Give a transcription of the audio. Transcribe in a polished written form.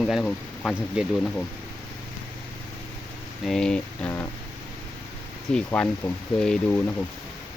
อนกันนะผมควานสังเกตดูนะผม ใน ที่ควานผมเคยดูนะผม